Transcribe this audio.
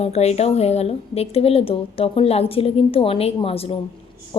তরকারিটাও হয়ে গেল। দেখতে পেলে তো, তখন লাগছিল কিন্তু অনেক মাশরুম।